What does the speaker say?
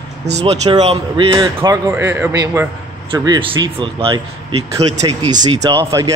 This is what your rear cargo, I mean, where your rear seats look like. You could take these seats off, I guess.